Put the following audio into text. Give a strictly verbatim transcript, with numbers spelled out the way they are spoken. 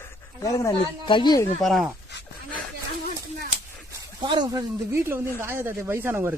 யாருங்கடா நீ கையை இங்க பாரு. பாருங்க ஃப்ரெண்ட்ஸ், இந்த வீட்டில் வந்து எங்கள் ஆயா தாத்தா வயசானவங்க.